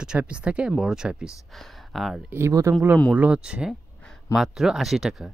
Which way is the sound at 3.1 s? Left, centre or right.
Centre.